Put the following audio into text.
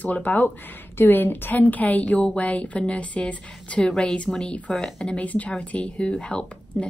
All about doing 10K your way for nurses to raise money for an amazing charity who help